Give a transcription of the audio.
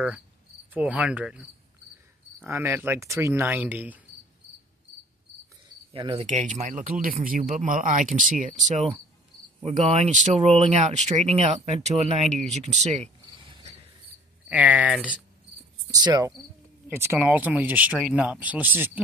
400. I'm at like 390. Yeah, I know the gauge might look a little different for you, but my eye can see it. So we're going, it's still rolling out, it's straightening up into a 90, as you can see. And so it's going to ultimately just straighten up. So let